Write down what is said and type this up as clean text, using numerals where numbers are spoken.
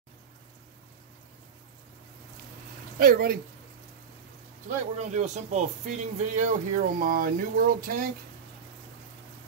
Hey everybody! Tonight we're going to do a simple feeding video here on my New World tank.